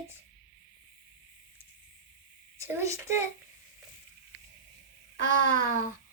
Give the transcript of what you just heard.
Çalıştı. Aa.